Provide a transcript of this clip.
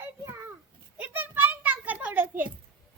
इथं पाणी टाका थोडंसे.